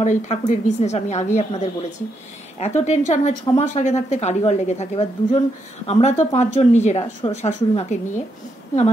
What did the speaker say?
এই ঠাকুরের বিজনেস আমি আগেই আপনাদের বলেছি, এত টেনশন হয়, 6 মাস আগে থাকতে কারিগর লেগে থাকে। এবার দুজন, আমরা তো পাঁচজন নিজেরা শাশুড়ি মাকে নিয়ে, আমার।